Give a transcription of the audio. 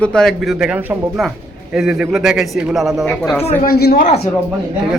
তো তার এক ভিডিও দেখানো সম্ভব না। এই যে যেগুলো দেখাইছি এগুলো আলাদা আলাদা করা আছে। নর আছে রব্বানি। ঠিক।